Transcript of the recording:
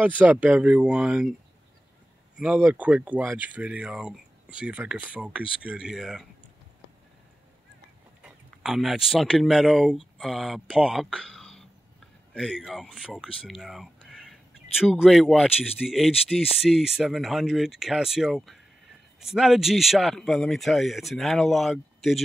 What's up, everyone? Another quick watch video. See if I could focus good here. I'm at Sunken Meadow Park. There you go, focusing now. Two great watches, the HDC 700 Casio. It's not a G-Shock, but let me tell you, it's an analog digital.